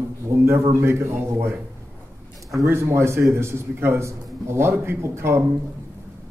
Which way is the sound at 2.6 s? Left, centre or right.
Right.